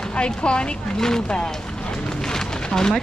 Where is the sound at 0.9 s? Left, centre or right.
Centre.